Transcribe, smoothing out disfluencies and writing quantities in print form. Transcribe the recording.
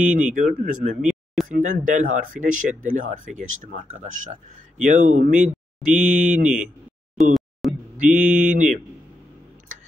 Gördünüz mü? Mim harfinden del harfine, şeddeli harfe geçtim arkadaşlar. Yevmiddini. Dini.